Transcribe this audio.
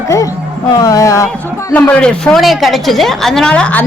நம்மளுடைய ஃபோனே கிடச்சிது. அதனால்.